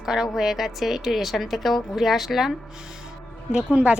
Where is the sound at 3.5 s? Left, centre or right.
Centre.